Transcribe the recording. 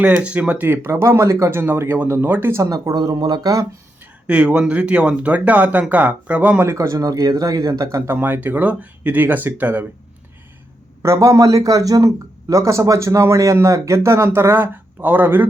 ಶ್ರೀಮತಿ ಪ್ರಭಾ ಮಲ್ಲಿಕಾರ್ಜುನ್ ಅವರಿಗೆ ಒಂದು ನೋಟಿಸನ್ನು ಕೊಡೋದ್ರ ಮೂಲಕ ಈ ಒಂದು ರೀತಿಯ ಒಂದು ದೊಡ್ಡ ಆತಂಕ ಪ್ರಭಾ ಮಲ್ಲಿಕಾರ್ಜುನ್ ಅವರಿಗೆ ಎದುರಾಗಿದೆ ಅಂತಕ್ಕಂಥ ಮಾಹಿತಿಗಳು ಇದೀಗ ಸಿಗ್ತಾ ಇದ್ದಾವೆ. ಪ್ರಭಾ ಮಲ್ಲಿಕಾರ್ಜುನ್ ಲೋಕಸಭಾ ಚುನಾವಣೆಯನ್ನು ಗೆದ್ದ ನಂತರ ಅವರ ವಿರುದ್ಧ.